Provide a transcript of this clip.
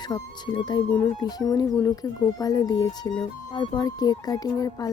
শখ ছিল, তাই বুনুর পিসিমণি বুনুকে গোপালও দিয়েছিল। তারপর কেক কাটিংয়ের পালা।